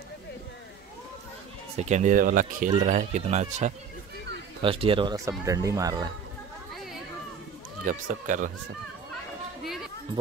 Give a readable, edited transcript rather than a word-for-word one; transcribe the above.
Second year वाला खेल रहा है कितना अच्छा, फर्स्ट ईयर वाला सब डंडी मार रहा है, गपशप कर रहा है सब।